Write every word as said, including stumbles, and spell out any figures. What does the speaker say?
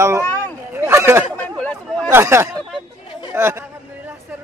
Bang, main bola semua. Alhamdulillah seru.